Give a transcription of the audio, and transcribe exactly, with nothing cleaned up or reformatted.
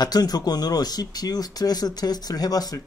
같은 조건으로 CPU 스트레스 테스트를 해봤을.